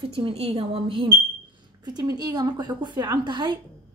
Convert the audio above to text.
Vitamin E-gan waa muhiim. Vitamin E-gan marka waxay ku fiican tahay.